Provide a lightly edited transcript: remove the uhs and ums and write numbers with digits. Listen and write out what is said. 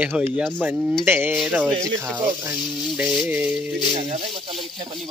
हो या मंडे, रोज खाओ अंडे।